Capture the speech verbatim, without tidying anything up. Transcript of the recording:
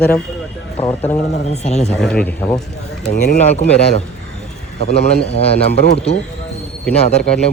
തരം പ്രവർത്തനങ്ങൾ നടക്കുന്ന സ്ഥലമല്ലേ സെക്രട്ടേറിയറ്റ്. അപ്പോൾ എങ്ങനെയുള്ള ആൾക്കും വരാലോ. അപ്പോൾ നമ്മൾ നമ്പർ കൊടുത്തു, പിന്നെ ആധാർ കാർഡിലെ.